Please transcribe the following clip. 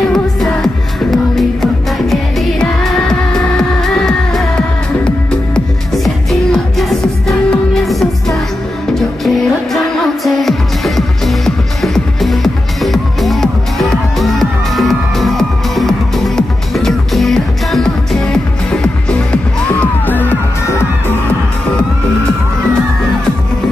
Gusta, no me importa qué dirán. Si a ti no te asusta, no me asusta. Yo quiero otra noche. Yo quiero otra noche.